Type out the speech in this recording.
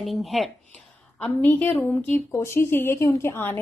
है। अम्मी के रूम की कोशिश यही है कि उनके आने।